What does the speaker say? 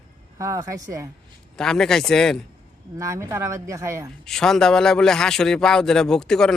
হ্যাঁ, খাইছে। তা আপনি খাইছেন? না, আমি তারা বাদ দিয়ে খাইয়া। সন্ধ্যাবেলায় বলে হাঁসুরির পাও ধরে ভক্তি করেন।